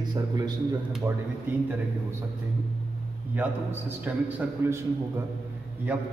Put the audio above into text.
Circulation जो है body में तीन तरह के हो सकते हैं, या तो वो सिस्टेमिक सर्कुलेशन होगा, या।